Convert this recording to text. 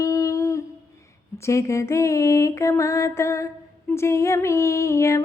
జగదేకమాత జయమీయ.